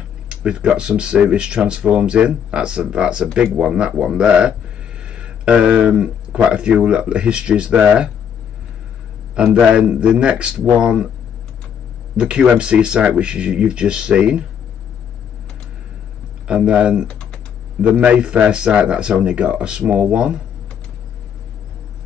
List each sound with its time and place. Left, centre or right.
0.3 s speech: centre
9.3 s speech: centre
12.2 s speech: centre
16.4 s speech: centre